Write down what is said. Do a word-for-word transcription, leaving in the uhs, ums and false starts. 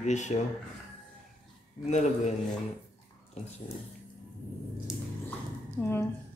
Guys, oh. Nala ba yan na? Pansin. Hmm.